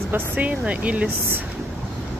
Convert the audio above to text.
С бассейна или с